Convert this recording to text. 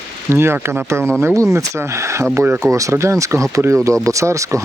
Ніяка, напевно, не лунниця, або якогось радянського періоду, або царського.